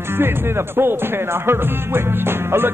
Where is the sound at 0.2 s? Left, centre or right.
Right.